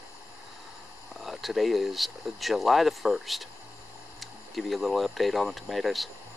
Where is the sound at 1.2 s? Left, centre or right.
Centre.